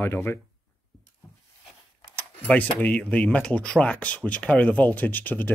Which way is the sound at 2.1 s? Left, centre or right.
Centre.